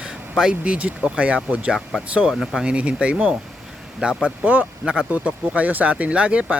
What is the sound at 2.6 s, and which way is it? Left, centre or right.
Speech, centre.